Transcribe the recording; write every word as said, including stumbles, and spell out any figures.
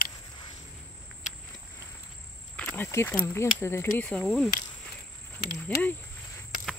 Aquí también se desliza uno. Ay, ay, ay.